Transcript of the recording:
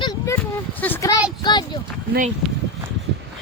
Subscribe કરજો. નહીં.